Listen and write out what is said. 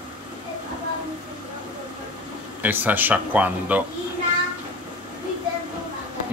E sta sciacquando.